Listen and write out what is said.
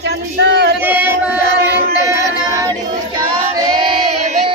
Chandar दे।